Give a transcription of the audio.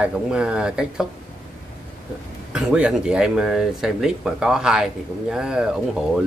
Cũng kết thúc. Quý anh chị em xem clip mà có hay thì cũng nhớ ủng hộ.